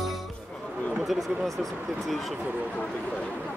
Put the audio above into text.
Am înțeles că dumneavoastră sunteți șoferul autorității.